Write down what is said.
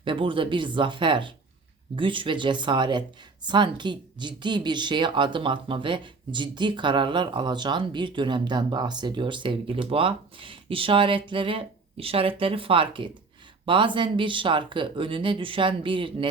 Ve burada bir zafer, güç ve cesaret, sanki ciddi bir şeye adım atma ve ciddi kararlar alacağın bir dönemden bahsediyor sevgili boğa. İşaretleri fark et. Bazen bir şarkı, önüne düşen bir